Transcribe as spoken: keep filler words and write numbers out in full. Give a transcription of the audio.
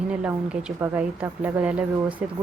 लावून घ्यायची. बघा, इथं आपल्या गळ्याला व्यवस्थित.